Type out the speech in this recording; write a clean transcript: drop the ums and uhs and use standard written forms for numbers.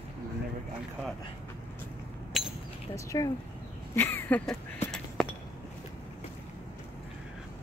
You never gotten caught. That's true.